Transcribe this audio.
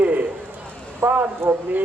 บ้านผมนี้